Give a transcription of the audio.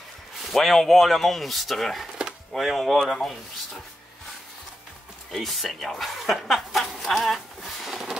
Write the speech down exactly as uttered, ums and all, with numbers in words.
Voyons voir le monstre. Voyons voir le monstre. Hey Seigneur.